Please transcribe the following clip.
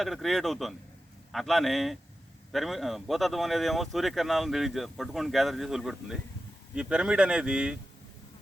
అక్కడ క్రియేట్ అవుతుంది. అట్లానే భూతద్దం అనేది ఏమో సూర్యకిరణాలను రిలీజ్ పట్టుకొని గ్యాదర్ చేసి వదిలిపెడుతుంది. ఈ పిరమిడ్ అనేది.